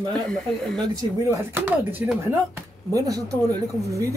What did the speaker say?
ما قلتي قبيلة واحد الكلمة، قلتي لهم حنا بغيناش نطولوا عليكم في الفيديو.